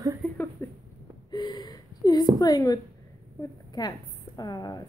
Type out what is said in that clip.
She was playing with the cat's